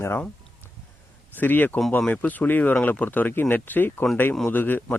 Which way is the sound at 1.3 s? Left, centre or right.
Left.